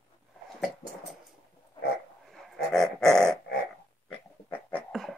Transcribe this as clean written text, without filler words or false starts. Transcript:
(no speech)